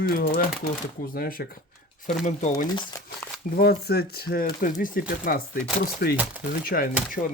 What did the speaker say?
Легко таку, знаєш, як ферментованість. 20, то 215 простий, звичайний чорний.